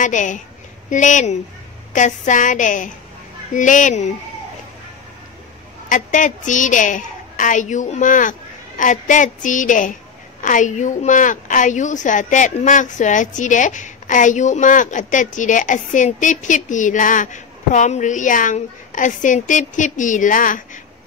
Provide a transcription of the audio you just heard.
တယ် เล่น ကစားတယ် เล่น အသက်ကြီးတယ် อายุมาก အသက်ကြီးတယ် อายุมาก อายุဆိုတာ အသက် มากဆိုတာ ကြီးတယ် อายุมาก အသက်ကြီးတယ်။ အဆင်သင့်ဖြစ်ပြီလား พร้อมหรือยัง အဆင်သင့်ဖြစ်ပြီလား။